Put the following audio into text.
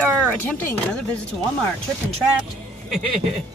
Are attempting another visit to Walmart. Tripped and trapped.